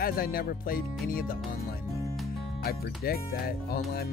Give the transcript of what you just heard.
As I never played any of the online mode, I predict that online